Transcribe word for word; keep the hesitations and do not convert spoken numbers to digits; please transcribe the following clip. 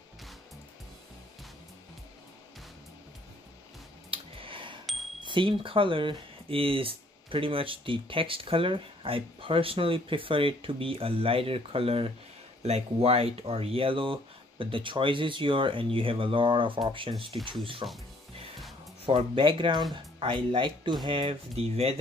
Theme color is pretty much the text color. I personally prefer it to be a lighter color like white or yellow, but the choice is yours and you have a lot of options to choose from. For background, I like to have the weather.